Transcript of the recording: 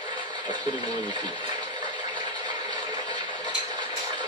Absolument magnifique.